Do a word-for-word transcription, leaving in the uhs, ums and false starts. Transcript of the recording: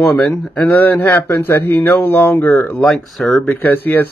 Woman, and then it happens that he no longer likes her because he has